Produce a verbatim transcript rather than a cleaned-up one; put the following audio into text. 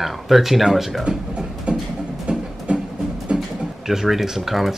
Now, thirteen hours ago. Just reading some comments.